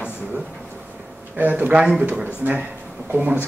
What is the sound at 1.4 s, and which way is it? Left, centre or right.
Speech, right.